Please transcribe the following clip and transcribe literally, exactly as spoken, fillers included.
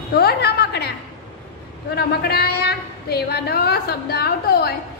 તો રમકડા, તો રમકડા આયા. તો એવા ડ શબ્દ આવતો હોય.